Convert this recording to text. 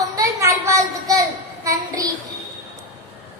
பொங்கல் நல்வாழ்த்துக்கள். நன்றி.